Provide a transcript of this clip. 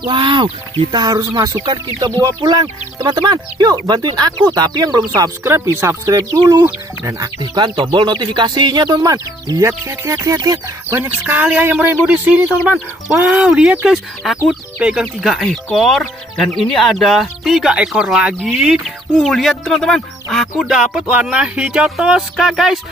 Wow, kita harus masukkan, kita bawa pulang. Teman-teman, yuk bantuin aku. Tapi yang belum subscribe, di subscribe dulu dan aktifkan tombol notifikasinya, teman-teman. Lihat, lihat, lihat, lihat, lihat. Banyak sekali ayam rainbow di sini, teman-teman. Wow, lihat guys, aku pegang 3 ekor dan ini ada 3 ekor lagi. Lihat teman-teman, aku dapat warna hijau Tosca, guys.